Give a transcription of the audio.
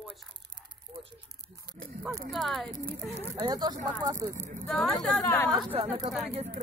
Очень жаль. Пока. А я тоже похвастаюсь. Да, У меня есть бумажка, на которой есть.